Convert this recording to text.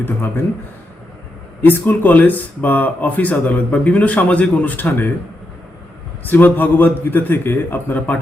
হবেন। School, college বা office আদালত বা বিভিন্ন সামাজিক অনুষ্ঠানে শ্রীমদ্ ভগবদ গীতা থেকে আপনারা পাঠ।